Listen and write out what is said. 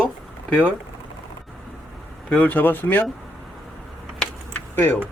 배열 잡았으면 빼요.